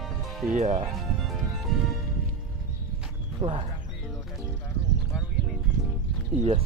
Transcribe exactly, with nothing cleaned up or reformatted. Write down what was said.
Iya. Wah. Iya.